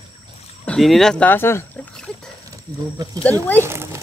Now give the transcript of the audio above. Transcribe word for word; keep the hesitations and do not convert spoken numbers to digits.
Dini na, taas na. Dalawa eh.